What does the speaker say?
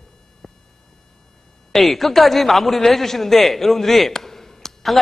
A 끝까지 마무리를 해주시는데 여러분들이 한 가지.